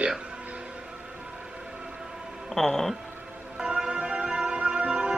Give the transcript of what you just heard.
Aw.